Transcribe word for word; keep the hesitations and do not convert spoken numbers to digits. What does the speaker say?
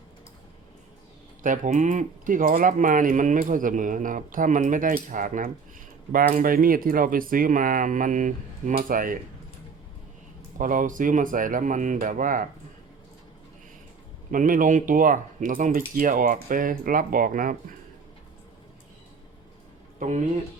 แต่ผมที่เขารับมานี่มันไม่ค่อยเสมอนะครับ ถ้ามันไม่ได้ฉากนะครับ บางใบมีดที่เราไปซื้อมามันมาใส่ พอเราซื้อมาใส่แล้วมันแบบว่า มันไม่ลงตัว เราต้องไปเกียร์ออกไปรับออกนะครับ ตรงนี้